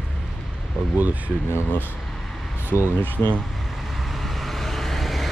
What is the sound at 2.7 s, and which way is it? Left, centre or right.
Speech, left.